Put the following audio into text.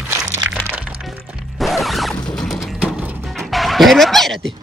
Pero espérate.